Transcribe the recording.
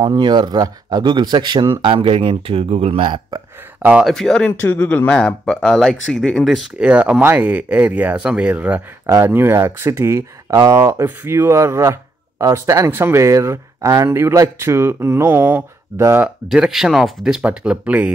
On your Google section, I'm getting into Google Map. If you are into Google Map, like see in this my area somewhere, New York City, if you are standing somewhere and you would like to know the direction of this particular place.